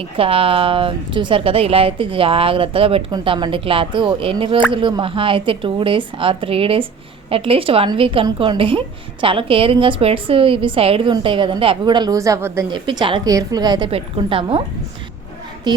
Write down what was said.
ఇంకా చూసారు కదా, ఇలా అయితే జాగ్రత్తగా పెట్టుకుంటామండి క్లాత్. ఎన్ని రోజులు మహా అయితే 2 days or 3 days, at least 1 week అనుకోండి. చాలా కేరింగ్గా స్పెట్స్ ఇవి సైడ్వి ఉంటాయి కదండి, అవి కూడా లూజ్ అవ్వద్దని చెప్పి చాలా కేర్ఫుల్గా అయితే పెట్టుకుంటాము.